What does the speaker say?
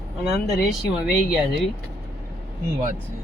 અને અંદર એસીમાં બેસી ગયા છે. શું વાત છે?